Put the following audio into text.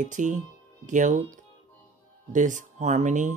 Guilt, disharmony.